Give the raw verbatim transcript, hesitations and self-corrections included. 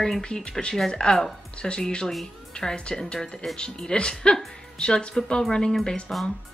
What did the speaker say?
And peach, but she has, oh, so she usually tries to endure the itch and eat it. She likes football, running, and baseball.